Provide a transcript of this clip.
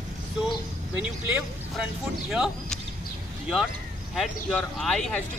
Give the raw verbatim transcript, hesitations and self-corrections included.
So when you play front foot here, your head, your eye has to